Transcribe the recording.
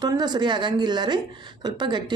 ಅಷ್ಟೊಂದು ಸರಿ ಆಗಂಗಿಲ್ಲ ರೀ, ಸ್ವಲ್ಪ ಗಟ್ಟಿ.